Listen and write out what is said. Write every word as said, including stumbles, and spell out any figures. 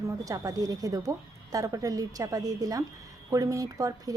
মতো চাপা দিয়ে রেখে দেবো। তারপরে লিড চাপা দিয়ে দিলাম। কুড়ি মিনিট পর ফিরে।